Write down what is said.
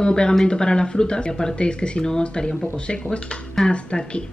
Como pegamento para las frutas. Y aparte es que si no estaría un poco seco esto. Hasta aquí.